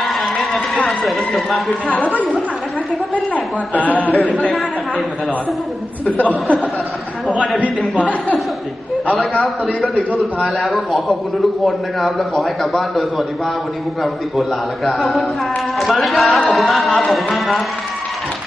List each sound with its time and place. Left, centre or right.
0.0 s a man's voice: centre
3.7 s speech: left
4.1 s speech: centre
6.0 s speech: left
9.8 s speech: centre
14.9 s speech: centre